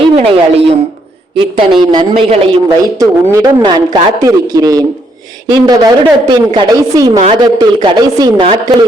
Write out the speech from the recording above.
வினை அழியும். இத்தனை நன்மைகளையும் வைத்து உன்னிடம் நான் காத்திருக்கிறேன். இந்த வருடத்தின் கடைசி மாதத்தில் கடைசி நாட்களில்.